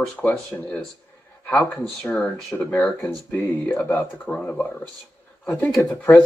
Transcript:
First question is, how concerned should Americans be about the coronavirus? I think at the present